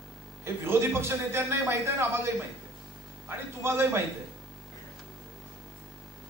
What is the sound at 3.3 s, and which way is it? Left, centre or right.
Speech, right.